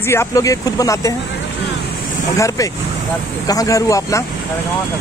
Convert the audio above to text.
जी आप लोग ये खुद बनाते हैं घर पे? कहाँ घर हुआ अपना?